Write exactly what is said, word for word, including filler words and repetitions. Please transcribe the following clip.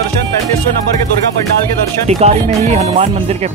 दर्शन, तैंतीसवें number के दुर्गा पंडाल के दर्शन। टिकारी में ही हनुमान मंदिर के।